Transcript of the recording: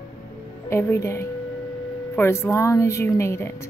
Every day. For as long as you need it.